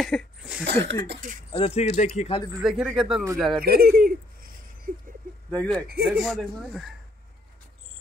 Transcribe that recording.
अच्छा ठीक है, देखिए खाली तो देखिए ना कितना दूर जाएगा। ठीक देख देख देख।